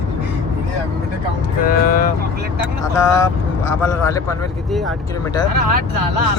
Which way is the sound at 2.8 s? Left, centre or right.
Centre.